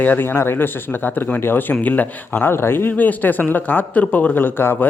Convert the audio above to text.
ஏன்னா ரயில்வே ஸ்டேஷனில் காத்திருக்க வேண்டிய அவசியம் இல்லை. ஆனால் ரயில்வே ஸ்டேஷனில் காத்திருப்பவர்களுக்காக.